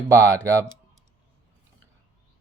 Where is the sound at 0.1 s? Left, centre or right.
Centre.